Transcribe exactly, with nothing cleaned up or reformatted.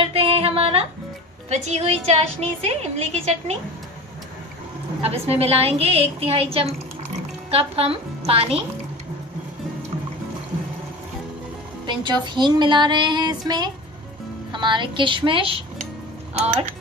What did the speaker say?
करते हैं हमारा बची हुई चाशनी से इमली की चटनी। अब इसमें मिलाएंगे एक तिहाई चम कप हम पानी, पिंच ऑफ हींग मिला रहे हैं इसमें, हमारे किशमिश और।